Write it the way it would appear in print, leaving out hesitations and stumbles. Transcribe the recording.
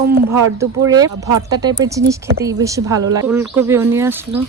ভর দুপুরে ভর্তা টাইপের জিনিস খেতেই বেশি ভালো লাগে। ফুলকপিও নিয়ে আসলো।